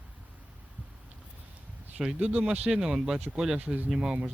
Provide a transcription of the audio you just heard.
Що, йду до машини, вон бачу, Коля щось знімав, може.